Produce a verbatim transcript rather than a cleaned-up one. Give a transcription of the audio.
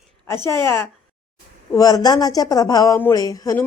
अशा या वरदानाच्या प्रभावामुळे हनुमान.